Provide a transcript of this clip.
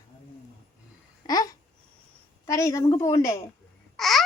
ഏ, പറയ്, നമുക്ക് പോണ്ടേ?